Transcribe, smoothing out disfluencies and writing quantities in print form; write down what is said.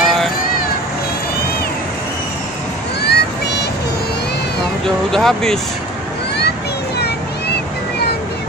Udah habis.